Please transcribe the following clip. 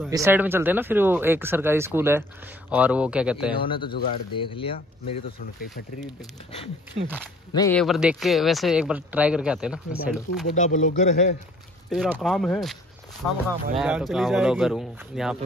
इस साइड में चलते हैं ना, फिर वो एक सरकारी स्कूल है और वो क्या कहते हैं। इन्होंने तो जुगाड़ देख लिया, मेरी तो सुन के ही फट रही है। नहीं, एक बार देख के, वैसे एक बार ट्राई करके आते हैं ना इस साइड। तू बड़ा ब्लॉगर है, तेरा काम है। हम मैं तो काम ब्लॉगर हूँ यहाँ पे।